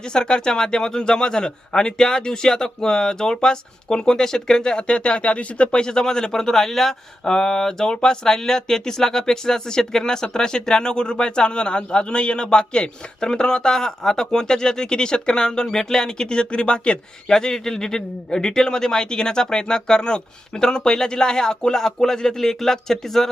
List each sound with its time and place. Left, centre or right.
0.1 s speech: left
5.8 s speech: centre